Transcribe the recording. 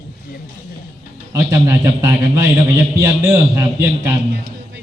เอาจำหน้าจำตากันไว้แล้วก็อย่าเปลี่ยนเด้อห้ามเปลี่ยนกัน